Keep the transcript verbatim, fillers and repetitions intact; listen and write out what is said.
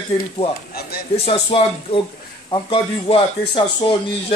Territoires. Que ce soit en Côte d'Ivoire, que ce soit au Niger.